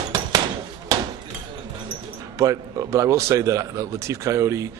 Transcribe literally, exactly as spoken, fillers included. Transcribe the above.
But but I will say that, that Lateef Kayode.